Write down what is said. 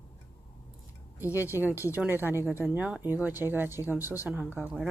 이게 지금 기존의 단이거든요. 이거 제가 지금 수선한 거고.